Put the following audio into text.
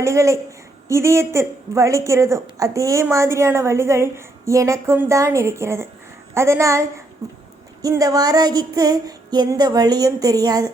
வலிகளை இதயத்தில் வலிக்கிறதோ அதே மாதிரியான வலிகள் எனக்கும் தான் இருக்கிறது. அதனால் இந்த வாராகிக்கு எந்த வழியும் தெரியாது.